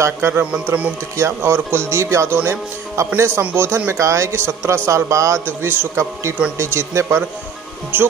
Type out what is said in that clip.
जाकर मंत्रमुग्ध किया। और कुलदीप यादव ने अपने संबोधन में कहा है कि 17 साल बाद विश्व कप T20 जीतने पर जो